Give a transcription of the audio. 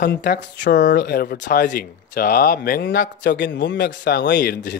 Contextual advertising. 자, 맥락적인 문맥상의 이런 뜻이.